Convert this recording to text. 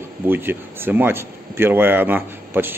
Будете снимать. Первая она почти.